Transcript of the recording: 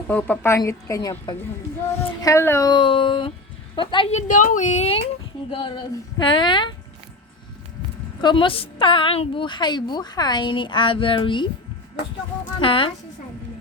Oh, papangit ka niya pag... Hello! What are you doing? Ha? Kumusta ang buhay-buhay ni Avery? Gusto ko Ha? kamukha si Sadman.